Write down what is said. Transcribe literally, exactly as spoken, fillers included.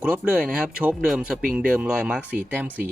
ครบเลยนะครับโช้คเดิมสปริงเดิมรอย mark สีแต้มสี